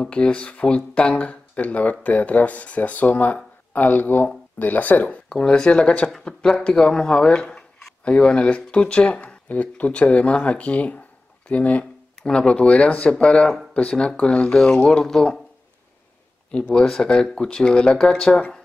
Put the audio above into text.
Que es full tang, en la parte de atrás se asoma algo del acero. Como les decía, la cacha plástica, vamos a ver, ahí va en el estuche. El estuche además aquí tiene una protuberancia para presionar con el dedo gordo y poder sacar el cuchillo de la cacha.